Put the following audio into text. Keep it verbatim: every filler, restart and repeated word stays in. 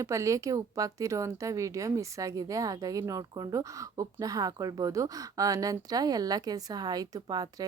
ಪಲ್ಯಕ್ಕೆ ಉಪ್ಪಾಕ್ತಿರೋವಂಥ video miss ಆಗಿದೆ, ಹಾಗಾಗಿ ನೋಡಿಕೊಂಡು ಉಪ್ಪನ್ನ ಹಾಕ್ಕೊಳ್ಬೋದು. ನಂತರ ಎಲ್ಲ ಕೆಲಸ ಆಯಿತು, ಪಾತ್ರೆ.